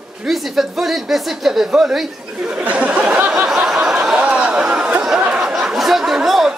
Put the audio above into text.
Lui s'est fait voler le bicycle qu'il avait volé. Vous êtes des.